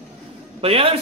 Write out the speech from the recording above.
But yeah, there's